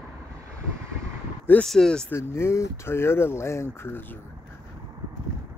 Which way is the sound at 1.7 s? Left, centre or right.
Centre.